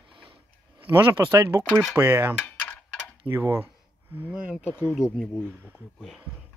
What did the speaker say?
Можно поставить буквой П его. Наверное, так и удобнее будет буквой П.